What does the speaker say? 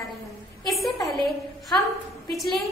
रही हूँ। इससे पहले हम पिछले